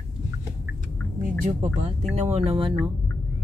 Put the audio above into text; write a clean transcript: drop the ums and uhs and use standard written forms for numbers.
Medyo pa ba? Tingnan mo naman, oh.